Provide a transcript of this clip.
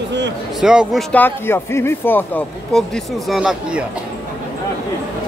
Seu Augusto tá aqui, ó, firme e forte, ó, pro povo de Suzano aqui, ó.